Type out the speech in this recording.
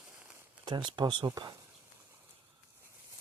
W ten sposób.